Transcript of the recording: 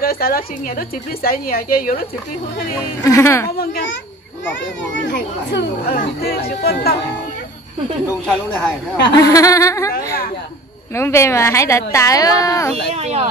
Đúng về mà hãy đặt tay.